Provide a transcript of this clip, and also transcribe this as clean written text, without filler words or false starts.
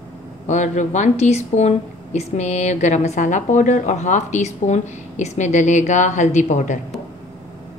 और 1 टीस्पून इसमें गरम मसाला पाउडर और हाफ टी स्पून इसमें डलेगा हल्दी पाउडर।